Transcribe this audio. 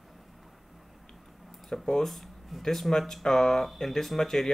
Suppose this much in this much area.